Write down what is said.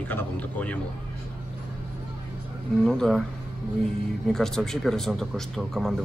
Никогда, по-моему, такого не было. Ну да. И мне кажется, вообще первый сезон такой, что команды